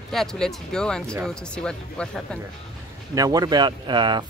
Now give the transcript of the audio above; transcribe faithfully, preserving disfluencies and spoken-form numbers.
Yeah, to let it go and to, Yeah. to see what, what happened. Yeah. Now, what about uh,